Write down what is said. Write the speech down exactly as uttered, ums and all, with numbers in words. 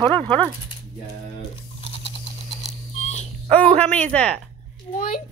Hold on, hold on. Yes. Oh, how many is that? One.